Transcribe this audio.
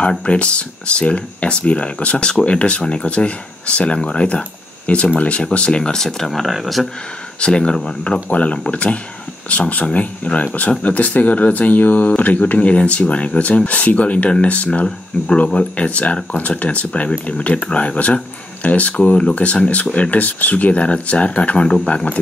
Hard blades sale SB रहेको छ। यसको एड्रेस भनेको चाहिँ सेलाङ्गर है त। यो चाहिँ मलेसियाको सेलेङ्गर क्षेत्रमा रहेको छ। सेलेङ्गर र क्वालालम्पुर चाहिँ सँगसँगै रहेको छ। र त्यस्तै गरेर चाहिँ यो रिक्रुटिङ एजेन्सी भनेको चाहिँ Seagull International Global HR Consultancy Private Limited रहेको छ। यसको लोकेसन, यसको एड्रेस सुकेधारा 4, काठमाडौँ, बागमती।